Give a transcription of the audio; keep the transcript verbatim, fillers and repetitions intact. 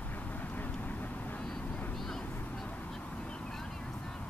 Use your knees to help lift you up out of your saddle.